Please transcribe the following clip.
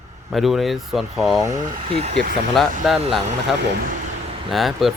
มาดูในส่วนของที่เก็บสัมภาระด้านหลังนะครับผม นะเปิด